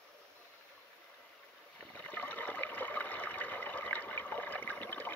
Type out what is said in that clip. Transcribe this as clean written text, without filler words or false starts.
(no speech)